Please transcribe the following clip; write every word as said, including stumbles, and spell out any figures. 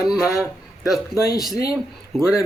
ಬ್ರಹ್ಮ ತಸ್ಮೈ ಶ್ರೀ ಗುರವೇ.